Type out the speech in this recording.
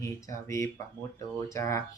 ca vippamutto cha,